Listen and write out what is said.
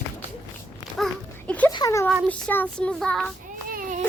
Ah, iki tane varmış şansımıza.